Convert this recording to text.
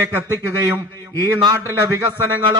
എത്തിക്കുകയും ഈ നാട്ടിലെ വികസനങ്ങൾ.